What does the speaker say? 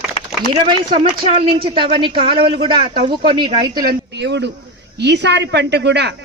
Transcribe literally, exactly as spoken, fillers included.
ఇరవై సంవత్సరాల నుంచి తవ్వని కాలువలు కూడా తవ్వుకొని రైతులను దేవుడు ఈసారి పంట కూడా.